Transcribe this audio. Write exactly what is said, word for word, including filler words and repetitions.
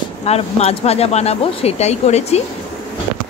আর মাছ ভাজা বানাবো, সেটাই করেছি।